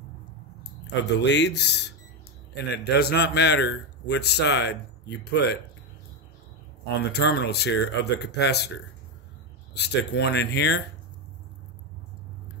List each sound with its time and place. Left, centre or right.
1.1 s a man's voice: left
7.1 s speech: left
9.8 s a man's voice: left